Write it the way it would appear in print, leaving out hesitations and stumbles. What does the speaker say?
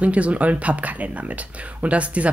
Bringt dir so einen ollen Pappkalender mit. Und dieser